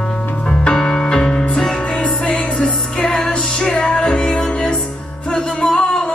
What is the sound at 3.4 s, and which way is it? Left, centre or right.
Music, centre.